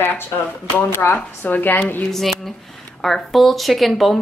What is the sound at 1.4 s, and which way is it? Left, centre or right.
Speech, left.